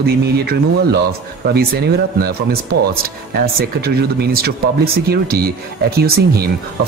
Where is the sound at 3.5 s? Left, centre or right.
Right.